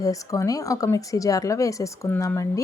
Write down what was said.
వేసుకొని ఒక మిక్సీ జార్లో వేసేసుకుందామండి.